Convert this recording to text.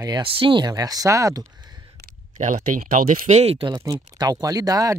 É assim, ela é assado, ela tem tal defeito, ela tem tal qualidade.